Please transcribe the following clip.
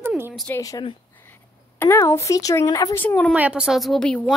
The Meme Station. And now, featuring in every single one of my episodes will be one.